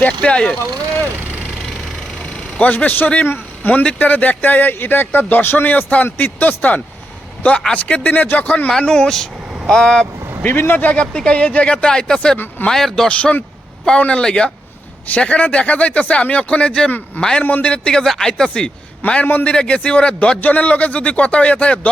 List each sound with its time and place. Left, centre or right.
0.0 s a man's voice: centre
2.6 s speech: left
8.1 s speech: left
8.8 s a man's voice: centre
10.4 s speech: left
11.0 s a man's voice: centre
13.1 s a man's voice: centre
20.4 s speech: left